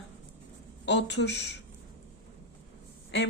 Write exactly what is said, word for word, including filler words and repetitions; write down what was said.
Otur.